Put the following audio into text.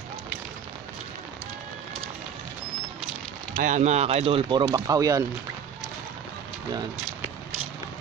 Ayan mga ka-idol, puro bakaw yan. Yan.